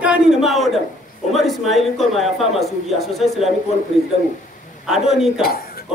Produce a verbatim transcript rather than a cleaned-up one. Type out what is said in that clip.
Kani na ma odan Omar Ismail ko ma ya fama suji association islamique won président adoni ka.